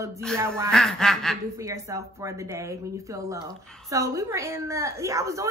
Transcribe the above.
DIY stuff you can do for yourself for the day when you feel low. So we were in the, yeah, I was doing.